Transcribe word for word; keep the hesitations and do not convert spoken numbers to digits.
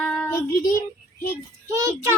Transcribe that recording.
हे ग्रीन हे हे.